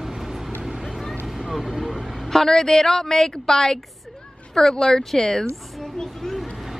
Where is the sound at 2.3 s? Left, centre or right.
Centre.